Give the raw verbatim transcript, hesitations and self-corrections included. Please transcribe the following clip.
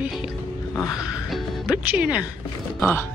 Ó, bonitinho, né? Ó.